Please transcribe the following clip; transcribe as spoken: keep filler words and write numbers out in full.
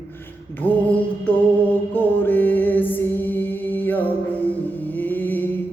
ভুল তো করেছি আমি।